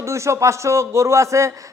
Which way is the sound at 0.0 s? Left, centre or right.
Right.